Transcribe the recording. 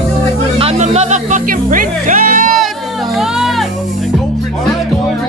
I'm the motherfucking princess! Go princess, go.